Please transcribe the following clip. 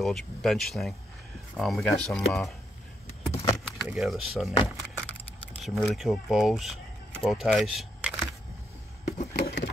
Village bench thing. We got some, get out of the sun there. Some really cool bows, bow ties.